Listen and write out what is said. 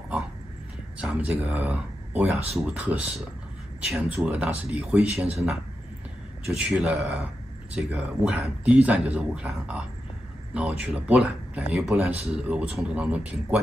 啊，咱们这个欧亚事务特使、前驻俄大使李辉先生呢，就去了这个乌克兰，第一站就是乌克兰啊，然后去了波兰，因为波兰是俄乌冲突当中挺关。